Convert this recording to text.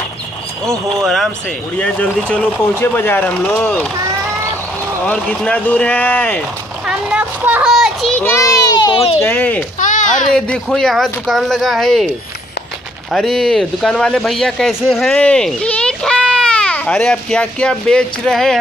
ओहो आराम से गुड़िया, जल्दी चलो, पहुँचे बाजार हम लोग। हाँ। और कितना दूर है? हम लोग पहुँच ही गए। पहुँच गए। हाँ। अरे देखो यहाँ दुकान लगा है। अरे दुकान वाले भैया कैसे हैं? ठीक है। अरे आप क्या क्या बेच रहे हैं?